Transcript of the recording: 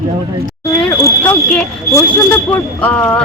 উদ্যোগে হরিশ্চন্দ্রপুর।